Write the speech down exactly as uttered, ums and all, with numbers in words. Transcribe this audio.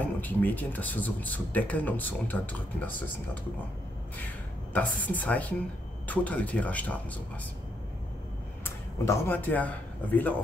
Und die Medien das versuchen zu deckeln und zu unterdrücken, das Wissen darüber. Das ist ein Zeichen totalitärer Staaten, sowas. Und darum hat der Wähler